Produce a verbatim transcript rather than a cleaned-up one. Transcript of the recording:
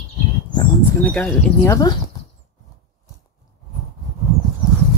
That one's gonna go in the other.